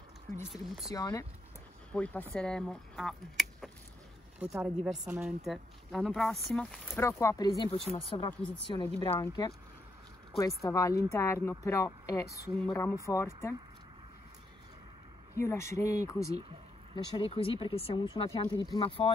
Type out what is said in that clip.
Più distribuzione, poi passeremo a potare diversamente l'anno prossimo. Però qua per esempio c'è una sovrapposizione di branche, questa va all'interno però è su un ramo forte. Io lascerei così perché siamo su una pianta di prima foglia.